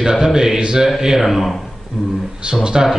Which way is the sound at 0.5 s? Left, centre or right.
Right.